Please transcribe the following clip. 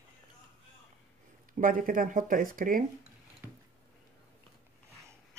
بعد كده هنحط ايس كريم.